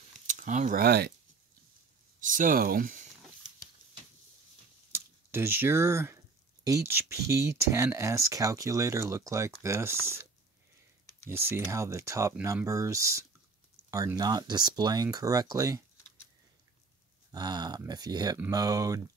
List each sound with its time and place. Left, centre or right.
0.3 s speech: right
2.1 s speech: right
4.9 s speech: centre
11.2 s speech: centre
17.3 s speech: centre